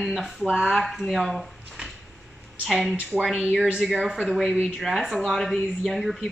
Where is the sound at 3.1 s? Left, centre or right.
Centre.